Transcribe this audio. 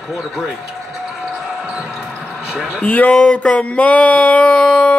Quarter break. Yo, come on!